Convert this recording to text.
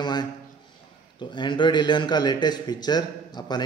तो एंड्रॉयड 11 का latest feature अपन।